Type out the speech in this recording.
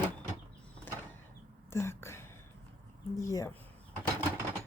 Так, є.